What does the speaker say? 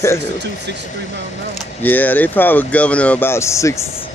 62, 63 miles an hour. Yeah, they probably governor about 6.